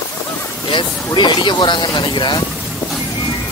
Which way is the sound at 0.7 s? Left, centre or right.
Left.